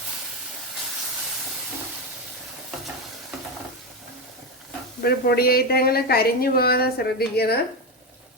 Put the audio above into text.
ഇപ്പോൾ പൊടി ഐറ്റങ്ങൾ കരിഞ്ഞു പോകാതെ ശ്രദ്ധിക്കണം.